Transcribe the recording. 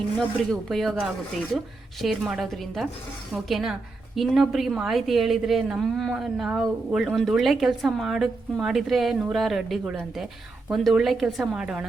ಇನ್ನೊಬ್ಬರಿಗೆ ಉಪಯೋಗ ಆಗುತ್ತೆ ಇದು ಶೇರ್ ಮಾಡೋದ್ರಿಂದ, ಓಕೆನಾ? ಇನ್ನೊಬ್ಬರಿಗೆ ಮಾಹಿತಿ ಹೇಳಿದರೆ ನಾವು ಒಂದು ಒಳ್ಳೆ ಕೆಲಸ ಮಾಡಿದರೆ ನೂರಾರು ಅಡ್ಡಿಗಳಂತೆ. ಒಂದು ಒಳ್ಳೆ ಕೆಲಸ ಮಾಡೋಣ.